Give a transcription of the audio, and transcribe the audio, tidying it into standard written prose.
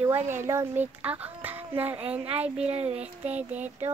One alone without partner, and I believe wasted.